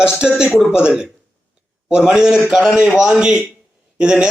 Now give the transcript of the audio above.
கஷ்டத்தை கொடுப்பதில்லை. ஒரு மனிதனுக்கு கடனை வாங்கி இதை.